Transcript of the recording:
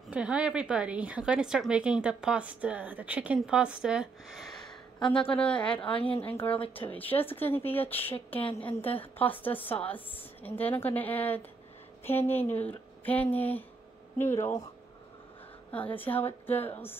Okay, hi everybody. I'm going to start making the pasta, the chicken pasta. I'm not going to add onion and garlic to it. It's just going to be a chicken and the pasta sauce. And then I'm going to add penne noodle. Let's see how it goes.